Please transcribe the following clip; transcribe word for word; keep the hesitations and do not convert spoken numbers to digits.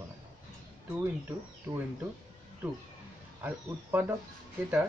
Two into two into two. আৰু উৎপাদক কেইটাৰ।